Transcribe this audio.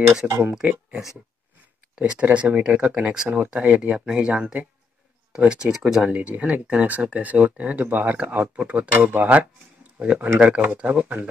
ऐसे घूम के ऐसे। तो इस तरह से मीटर का कनेक्शन होता है। यदि आप नहीं जानते तो इस चीज़ को जान लीजिए, है ना, कि कनेक्शन कैसे होते हैं। जो बाहर का आउटपुट होता है वो बाहर और जो अंदर का होता है वो अंदर।